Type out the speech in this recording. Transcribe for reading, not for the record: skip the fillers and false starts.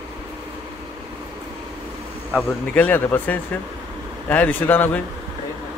अब निकल जाते बस से फिर यहाँ रिश्तेदार कोई।